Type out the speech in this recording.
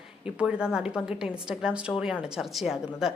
ഇപ്പോഴിതാ നടി പങ്കിട്ട ഇൻസ്റ്റഗ്രാം സ്റ്റോറിയാണ് ചർച്ചയാകുന്നത്.